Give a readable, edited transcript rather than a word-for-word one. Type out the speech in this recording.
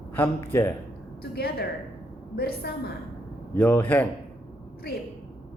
함께, Together, bersama. 여행, Trip.